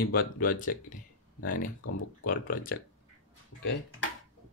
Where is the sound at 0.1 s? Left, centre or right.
Left.